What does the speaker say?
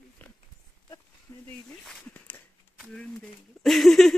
Ne değiliz? Ürün değiliz.